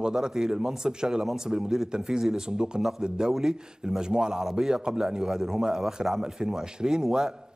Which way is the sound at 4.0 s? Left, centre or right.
Centre.